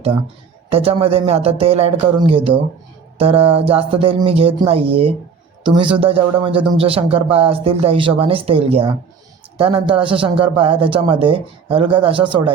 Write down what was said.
त्याच्यामध्ये मी आता तेल ॲड करून घेतो. तर जास्त तेल मी घेत नाही आहे. तुम्हीसुद्धा जेवढं म्हणजे तुमच्या शंकरपाळ्या असतील त्या हिशोबानेच तेल घ्या. त्यानंतर अशा शंकरपाळ्या त्याच्यामध्ये अलगद अशा सोडायच्या.